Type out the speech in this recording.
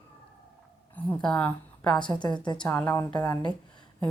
ఇంకా ప్రాసెస్ అయితే చాలా ఉంటుందండి.